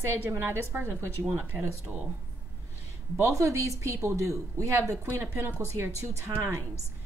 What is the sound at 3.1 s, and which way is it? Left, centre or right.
Speech, right.